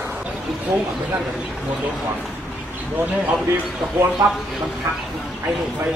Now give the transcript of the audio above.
คุณโค้งไปนั่นกับโดนก่อน โดนแน่ เอาพอดีตะโกนปั๊บมันหักไอ้หนุ่มไป